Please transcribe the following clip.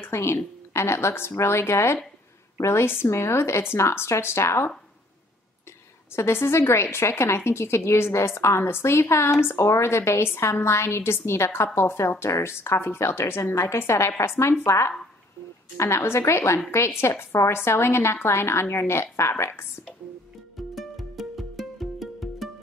Clean, and it looks really good, really smooth. It's not stretched out. So this is a great trick, and I think you could use this on the sleeve hems or the base hemline. You just need a couple filters, coffee filters. And like I said, I pressed mine flat, and that was a great one. Great tip for sewing a neckline on your knit fabrics.